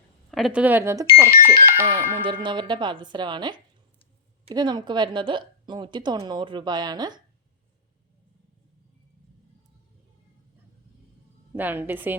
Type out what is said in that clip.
അടുത്തത് വരുന്നത് കുറച്ച് മുതിർന്നവരുടെ പാദസരമാണ്. ഇത് നമുക്ക് വരുന്നത് 190 രൂപയാണ്. ഇതാണ് ഡിസൈൻ.